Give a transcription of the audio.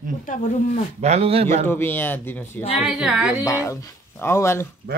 उता रुममा। भालु खै? यो टोपी यहाँ दिनुहोस्। आऊ भालु।